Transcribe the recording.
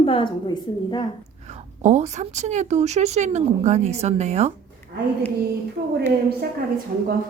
바 정도 있습니다. 3층에도 쉴 수 있는 공간이 있었네요. 아이들이 프로그램 시작하기 전과